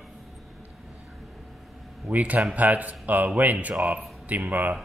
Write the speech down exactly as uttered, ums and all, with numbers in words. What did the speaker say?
We can patch a range of dimmer.